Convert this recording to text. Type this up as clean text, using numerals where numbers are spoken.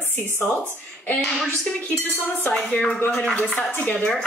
Sea salt. And we're just gonna keep this on the side here. We'll go ahead and whisk that together.